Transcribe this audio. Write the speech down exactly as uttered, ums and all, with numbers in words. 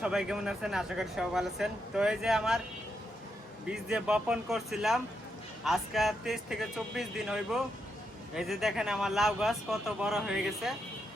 সবাই কেমন আছেন? আশা করি সবাই ভালো আছেন। তো এই যে আমার বীজ যে বপন করছিলাম, আজকে তেইশ থেকে চব্বিশ দিন হইব। এই যে দেখেন আমার লাউ গাছ কত বড় হয়ে গেছে।